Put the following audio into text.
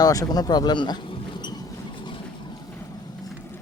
আসা কোনো প্রবলেম না।